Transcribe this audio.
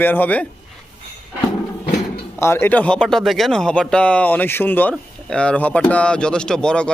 বের হবে। আর এটা হপারটা দেখেন, হপারটা অনেক সুন্দর, আর হপারটা যথেষ্ট বড়।